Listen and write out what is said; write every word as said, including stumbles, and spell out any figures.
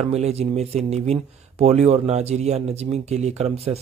मिले, जिनमें से निविन पॉली और नाजिरिया नजमी के लिए क्रमशः।